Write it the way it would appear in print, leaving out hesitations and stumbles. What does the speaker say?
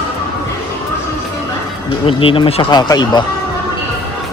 Hindi naman siya kakaiba.